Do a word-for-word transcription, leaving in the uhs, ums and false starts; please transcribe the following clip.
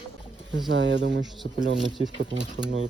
Не знаю, я думаю, що це пальона фішка, тому що, ну,